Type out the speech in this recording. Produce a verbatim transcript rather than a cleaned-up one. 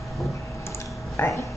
Alright.